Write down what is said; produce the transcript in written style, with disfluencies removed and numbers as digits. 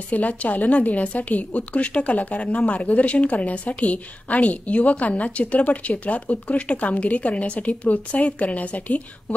वारसेला चालना देण्यासाठी, उत्कृष्ट कलाकारांना मार्गदर्शन करण्यासाठी आणि युवकांना चित्रपट क्षेत्रात उत्कृष्ट कामगिरी करण्यासाठी प्रोत्साहित करण्यासाठी.